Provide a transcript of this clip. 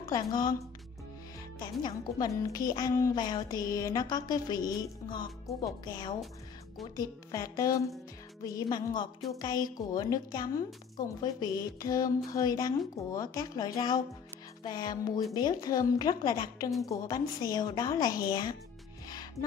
Là ngon. Cảm nhận của mình khi ăn vào thì nó có cái vị ngọt của bột gạo, của thịt và tôm, vị mặn ngọt chua cay của nước chấm cùng với vị thơm hơi đắng của các loại rau và mùi béo thơm rất là đặc trưng của bánh xèo, đó là hẹ.